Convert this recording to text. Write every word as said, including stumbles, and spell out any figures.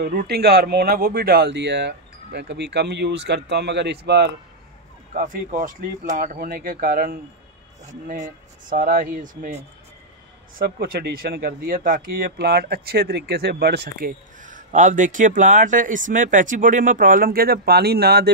Routing hormone है वो भी डाल दिया है। मैं कभी कम यूज़ करता हूँ, मगर इस बार काफ़ी कॉस्टली प्लांट होने के कारण हमने सारा ही इसमें सब कुछ एडिशन कर दिया ताकि ये प्लांट अच्छे तरीके से बढ़ सके। आप देखिए प्लांट इसमें पैचीपोडियम में प्रॉब्लम क्या है, जब पानी ना दे।